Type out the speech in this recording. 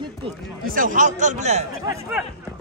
Исәү hal qil bilan.